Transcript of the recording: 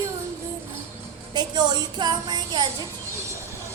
Öldürme. Bekle, o yükü almaya gelecek.